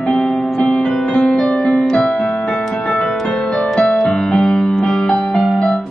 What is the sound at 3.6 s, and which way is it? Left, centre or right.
Music, centre.